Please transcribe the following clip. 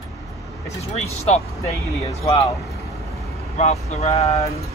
This is restocked daily as well. Ralph Lauren.